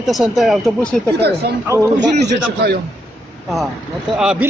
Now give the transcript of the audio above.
To są te autobusy, to Tutaj są, gdzie ludzie czekają. Aha, no to, a bilet.